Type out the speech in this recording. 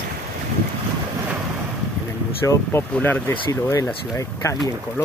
En el Museo Popular de Siloé, en la ciudad de Cali, en Colombia.